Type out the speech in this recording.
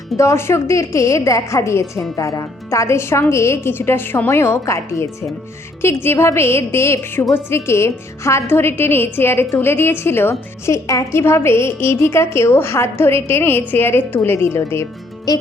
দর্শকদেরকে দেখা দিয়েছেন তারা, তাদের সঙ্গে কিছুটা সময়ও কাটিয়েছেন। ঠিক যেভাবে দেব শুভশ্রীকে হাত ধরে টেনে চেয়ারে তুলে দিয়েছিল, সেই একইভাবে ইধিকাকেও হাত ধরে টেনে চেয়ারে তুলে দিল দেব।